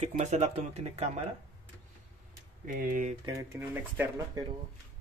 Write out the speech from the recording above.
Que como esta laptop no tiene cámara, tiene una externa, pero.